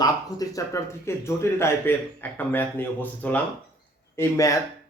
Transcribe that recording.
লাভ ক্ষতির চ্যাপ্টার থেকে জটিল টাইপের একটা ম্যাথ নিয়ে উপস্থিত হলাম। এই ম্যাথ